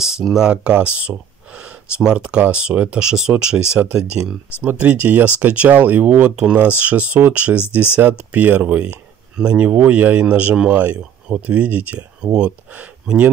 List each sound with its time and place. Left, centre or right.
0.0 s speech: centre